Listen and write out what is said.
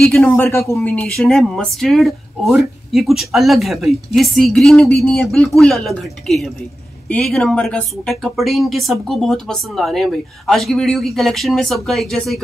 एक नंबर का कॉम्बिनेशन है मस्टर्ड और ये कुछ अलग है भाई, ये सी ग्रीन भी नहीं है, बिल्कुल अलग हटके है भाई। एक नंबर का सूट है, कपड़े इनके सबको बहुत पसंद आ रहे हैं भाई। आज की वीडियो की कलेक्शन में सबका एक जैसा ही।